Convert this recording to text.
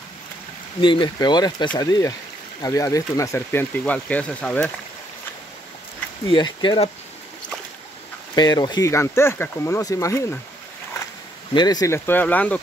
Ni en mis peores pesadillas había visto una serpiente igual que esa esa vez. Y es que era pero gigantesca, como no se imagina. Mire, si le estoy hablando.